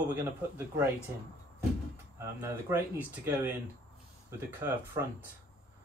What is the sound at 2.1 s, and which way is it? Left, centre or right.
Speech, centre.